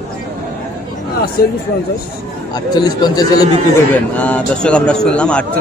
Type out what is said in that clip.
48-50। 48-50 হলে বিক্রি করবেন। দর্শক, আমরা শুনলাম।